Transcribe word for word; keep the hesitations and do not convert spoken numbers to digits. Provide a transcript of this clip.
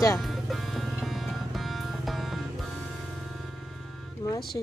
จ้ะ มาสิ.